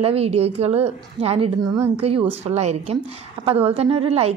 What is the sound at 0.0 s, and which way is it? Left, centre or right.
A woman's voice, right.